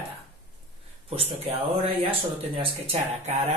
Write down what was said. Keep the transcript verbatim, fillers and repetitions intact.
Puesto que ahora ya solo tendrás que echar a cara.